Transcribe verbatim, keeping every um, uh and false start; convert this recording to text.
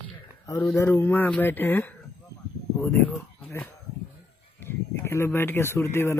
और उधर उमा बैठे हैं, वो देखो अकेले बैठ के सुरती बना।